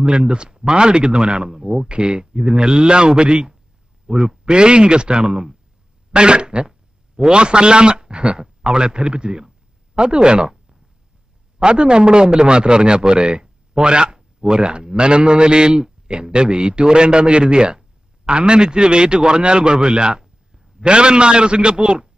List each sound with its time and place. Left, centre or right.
0.0 s a man's voice: right
4.1 s speech: right
4.5 s a man's voice: right
11.6 s a man's voice: right